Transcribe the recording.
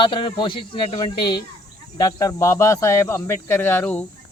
పాత్రను పోషించినటువంటి డాక్టర్ బాబాసాహెబ్ అంబేద్కర్ గారు.